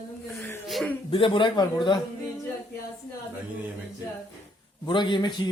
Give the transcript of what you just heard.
Bir de Burak var burada. Ben yine yemekteyim. Burak yemek yiyor.